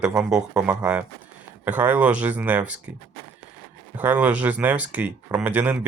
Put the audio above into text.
Вам Бог помагає. Михайло Жизневський. Михайло Жизневський, громадянин.